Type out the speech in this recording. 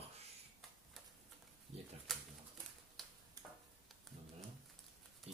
Nie takiego. Dobra.